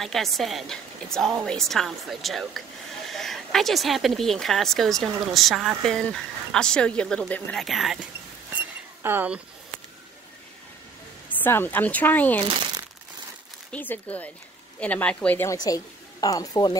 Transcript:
Like I said, it's always time for a joke. I just happen to be in Costco's doing a little shopping. I'll show you a little bit what I got. I'm trying. These are good. In a microwave, they only take 4 minutes.